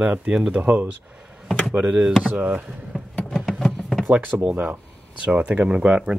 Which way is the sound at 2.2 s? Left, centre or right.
Right.